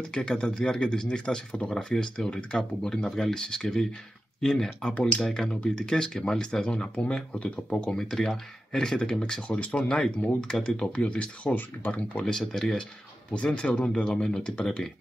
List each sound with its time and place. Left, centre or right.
0.1 s speech: left
5.5 s speech: left
6.7 s speech: left
8.0 s speech: centre; by 9.6 s left
9.8 s speech: centre
10.5 s speech: left
12.3 s speech: centre
13.3 s speech: left